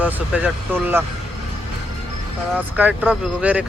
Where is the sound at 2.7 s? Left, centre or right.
Centre.